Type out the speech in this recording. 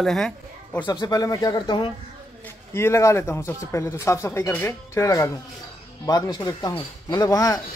वाले हैं। और सबसे पहले मैं क्या करता हूँ, ये लगा लेता हूँ सबसे पहले, तो साफ़ सफाई करके ठेला लगा दूँ, बाद में इसको देखता हूँ। मतलब वहाँ।